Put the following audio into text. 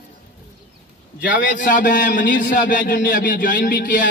जावेद साहब हैं, मनीर साहब हैं, जिन्होंने अभी ज्वाइन भी किया।